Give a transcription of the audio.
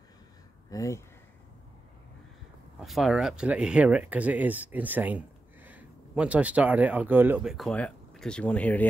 Hey, I'll fire it up to let you hear it because it is insane. Once I've started it, I'll go a little bit quiet because you want to hear the